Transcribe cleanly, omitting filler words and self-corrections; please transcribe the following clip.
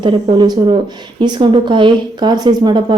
ಪೊಲೀಸರು. ಈಸ್ಕೊಂಡು car seize ಮಾಡಪ್ಪ.